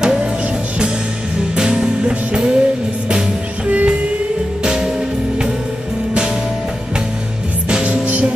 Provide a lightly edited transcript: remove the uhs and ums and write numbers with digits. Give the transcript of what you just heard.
Spieszyć się, w ogóle się nie spieszyć. Nie spieszyć się.